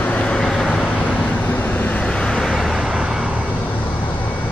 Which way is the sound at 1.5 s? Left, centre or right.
Left.